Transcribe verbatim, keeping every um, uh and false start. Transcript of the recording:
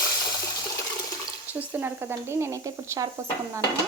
చూస్తున్నారు కదండి, నేనైతే ఇప్పుడు చారు పోసుకున్నాను.